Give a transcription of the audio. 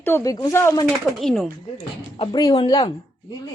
Tubig, unsa man niya pag-inom? Abrihon lang. Dili.